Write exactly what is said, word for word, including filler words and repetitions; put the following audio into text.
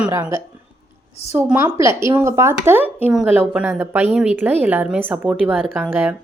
கிளம்புறாங்க. ஸோ மாப்பிள்ளை இவங்க பார்த்த இவங்க லவ் பண்ண அந்த பையன் வீட்டில் எல்லாருமே சப்போர்ட்டிவாக இருக்காங்க.